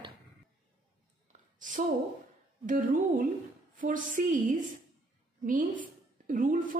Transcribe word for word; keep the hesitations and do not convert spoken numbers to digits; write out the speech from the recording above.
So the rule for C's means rule for